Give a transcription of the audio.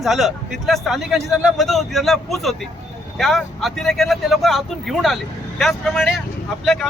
झालं, तिथल्या स्थानिकांची त्यांना मदत होती, त्यांना पूच होती. त्या अतिरेक्यांना ते लोक आतून घेऊन आले. त्याचप्रमाणे आपल्या काम.